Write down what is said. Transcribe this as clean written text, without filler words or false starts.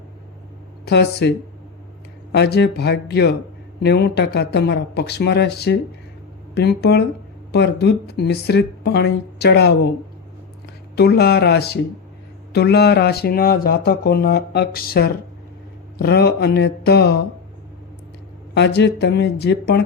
થશે. આજે ભાગ્ય 90% તમારા પક્ષમાં રહેશે. પીપળ પર દૂધ મિશ્રિત પાણી ચડાવો. તુલા રાશિ. તુલા રાશિના જાતકોના અક્ષર ર અને ત. આજે તમે જે પણ